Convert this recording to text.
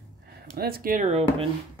Let's get her open.